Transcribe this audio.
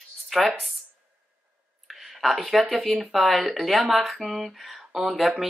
Straps. Ja, ich werde die auf jeden Fall leer machen und werde mich